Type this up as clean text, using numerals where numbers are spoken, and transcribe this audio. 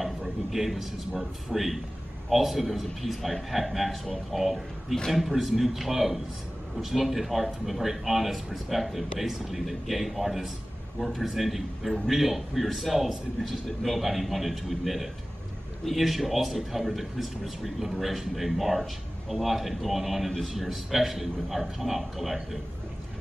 Who gave us his work free. Also, there was a piece by Pat Maxwell called The Emperor's New Clothes, which looked at art from a very honest perspective, basically that gay artists were presenting their real queer selves, it was just that nobody wanted to admit it. The issue also covered the Christopher Street Liberation Day March. A lot had gone on in this year, especially with our Come Out Collective.